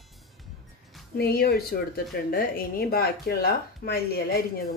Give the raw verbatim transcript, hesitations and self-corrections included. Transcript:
നെയ്യ് ഒഴിച്ചു കൊടുത്തിട്ടുണ്ട്. ഇനി ബാക്കിയുള്ള മല്ലിയില അരിഞ്ഞതും.